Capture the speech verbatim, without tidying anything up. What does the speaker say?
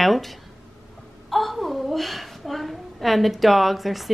Out. Oh. And the dogs are sitting.